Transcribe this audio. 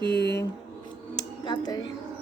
কি? কাতরে।